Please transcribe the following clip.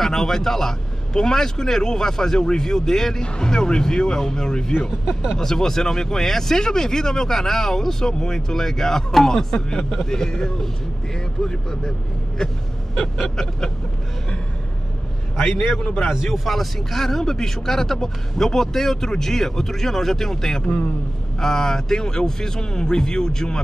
Canal vai estar lá. Por mais que o Neru vá fazer o review dele, o meu review é o meu review. Então, se você não me conhece, seja bem-vindo ao meu canal. Eu sou muito legal. Nossa, meu Deus, em tempos de pandemia. Aí nego no Brasil fala assim: "Caramba, bicho, o cara tá bom." Eu botei outro dia não, já tem um tempo. Ah, eu fiz um review de uma